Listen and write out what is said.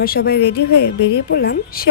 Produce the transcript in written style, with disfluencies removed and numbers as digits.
সবাই রেডি হয়ে বেরিয়ে পড়লাম।